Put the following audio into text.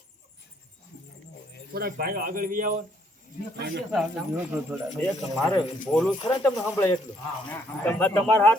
થોડાક ભાઈઓ આગળ વી આવો ને. મારે બોલવું ખરા, તમને સંભળાય એટલું. તમારા હાથ.